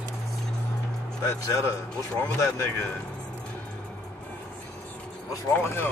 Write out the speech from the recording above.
That Jetta, what's wrong with that nigga? What's wrong with him?